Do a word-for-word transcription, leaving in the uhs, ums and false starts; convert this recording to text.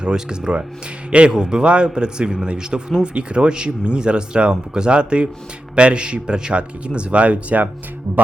Геройська зброя. Я його вбиваю, перед цим він мене відштовхнув, і, коротше, мені зараз треба вам показати перші перчатки, які називаються.